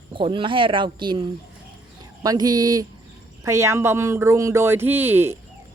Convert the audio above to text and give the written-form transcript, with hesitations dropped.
ผลมาให้เรากิน บางที พยายามบำรุงโดยที่